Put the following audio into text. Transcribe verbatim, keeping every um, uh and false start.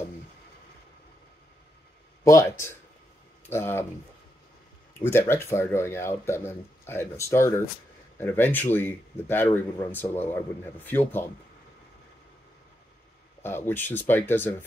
But um, with that rectifier going out, that meant I had no starter, and eventually the battery would run so low I wouldn't have a fuel pump, uh, which this bike does have a